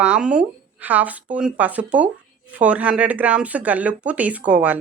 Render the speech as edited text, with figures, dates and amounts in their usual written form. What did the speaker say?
వాము, half spoon పసుపు, 400 grams గల్లుప్పు తీసుకోవాలి.